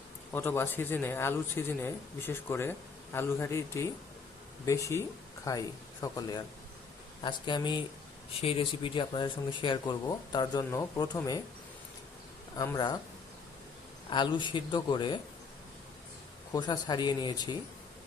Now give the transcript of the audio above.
অথবা সিজনে, আলুর সিজনে বিশেষ করে আলু ঘাটিটি বেশি খাই সকলে। আর আজকে আমি সেই রেসিপিটি আপনাদের সঙ্গে শেয়ার করব। তার জন্য প্রথমে আমরা আলু সিদ্ধ করে খোসা ছাড়িয়ে নিয়েছি।